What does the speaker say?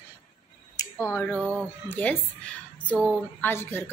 और यस, सो आज घर का।